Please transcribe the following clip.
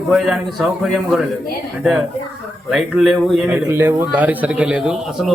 పోయేదానికి సౌకర్యం కూడా లేదు. అంటే లైట్లు లేవు, ఏమీ లేవు, దారి సరిగ్గా లేదు. అసలు.